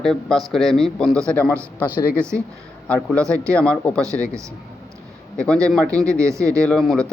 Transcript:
বাস করে আমি বন্ধ সাইড আমার পাশে রেখেছি আর খোলা সাইডটি আমার ওপাশে রেখেছি। এখন যে মার্কিংটি দিয়েছি এটি হলো মূলত।